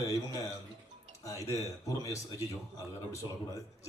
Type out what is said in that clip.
இவங்க இது பூர்ணேஷ், ஐயோ அது வேற அப்படி சொல்லக்கூடாது.